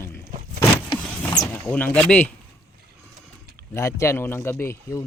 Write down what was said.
Unang gabi. Lahat yan, unang gabi. Yun.